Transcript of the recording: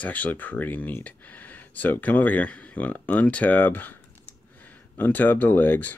It's actually pretty neat. So come over here. You want to untab the legs.